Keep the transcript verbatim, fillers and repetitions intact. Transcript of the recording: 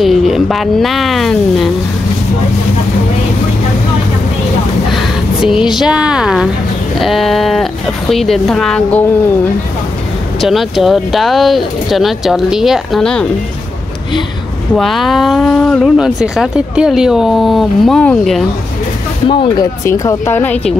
Banana xí ra uh, fruit de dragon cho nó cho đỡ cho nó cho lia nó nè. Wow, lúc nó chỉ khá thế tia liò mong kìa mong kìa chính khâu tao này chỉ.